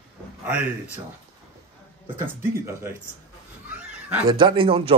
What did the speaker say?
Alter. Das ganze Ding geht nach rechts. Wäre das nicht noch ein Job?